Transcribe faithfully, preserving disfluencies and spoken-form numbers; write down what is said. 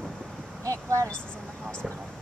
Aunt Gladys is in the hospital.